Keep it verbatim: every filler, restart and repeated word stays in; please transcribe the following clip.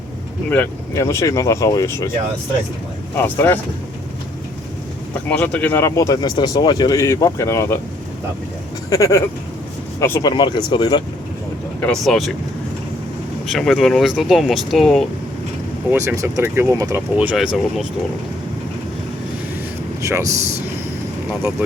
Ну як? Ні, ну ще й надо хаваєш щось. Я стрес знімаю. А, стрес? Так може тоді не работать, не стресувати і, і бабки не треба. Да, блядь. А в супермаркет сходи, да? Ну, так. Красавчик. В общем, выдвинулись додому, сто вісімдесят три кілометра получается в одну сторону. Сейчас надо.